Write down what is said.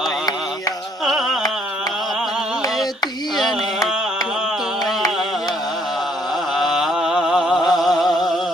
మా పల్లె తీయని గొంతువయ్యా.